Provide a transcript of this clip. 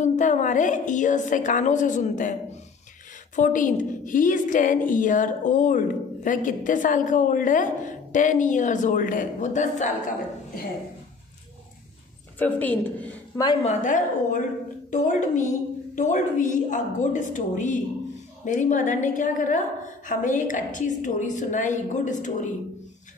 सुनते हैं? हमारे ईयर्स से, कानों से सुनते हैं। 14th, he is 10 year old. वह कितने साल का ओल्ड है? 10 ईयर्स ओल्ड है, वो 10 साल का है। 15th, my mother told we a good story. मेरी मदर ने क्या करा? हमें एक अच्छी स्टोरी सुनाई, गुड स्टोरी।